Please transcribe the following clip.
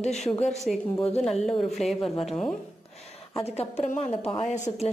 Sugar சேர்க்கும்போது நல்ல ஒரு ஃப்ளேவர் வரும். அதுக்கப்புறமா அந்த பாயாசத்தில்.